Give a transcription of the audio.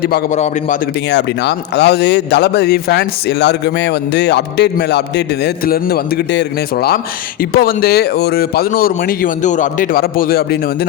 பார்க்க போகிறோம் அப்படின்னு பார்த்துக்கிட்டீங்க அப்படின்னா, அதாவது தளபதி ஃபேன்ஸ் எல்லாருக்குமே வந்து அப்டேட் மேலே அப்டேட் நேற்றுலேருந்து வந்துக்கிட்டே இருக்குன்னே சொல்லலாம். இப்போ வந்து ஒரு 11 மணிக்கு வந்து ஒரு அப்டேட் வரப்போகுது அப்படின்னு வந்து.